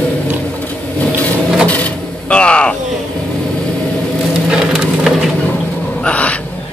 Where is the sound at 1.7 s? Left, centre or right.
Left.